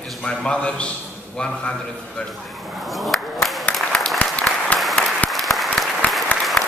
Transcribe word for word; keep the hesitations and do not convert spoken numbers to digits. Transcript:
Is my mother's one hundredth birthday.